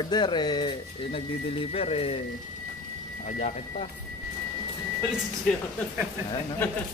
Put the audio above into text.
Order eh, nagdi-deliver eh, naka-jacket pa. Ayan, no?